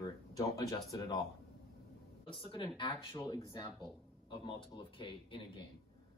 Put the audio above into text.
Don't adjust it at all. Let's look at an actual example of multiple of k in a game.